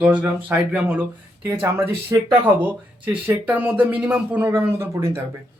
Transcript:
10 গ্রাম, 60 গ্রাম হলো, ঠিক আছে। আমরা যে শেকটা খাবো সেই শেকটার মধ্যে মিনিমাম 15 গ্রামের মতন প্রোটিন থাকবে।